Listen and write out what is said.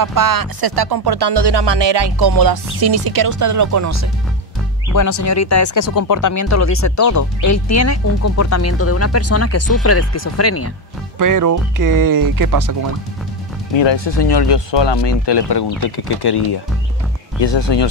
Papá se está comportando de una manera incómoda si ni siquiera usted lo conoce? Bueno, señorita, es que su comportamiento lo dice todo. Él tiene un comportamiento de una persona que sufre de esquizofrenia. Pero, ¿qué pasa con él? Mira, ese señor yo solamente le pregunté que qué quería. Y ese señor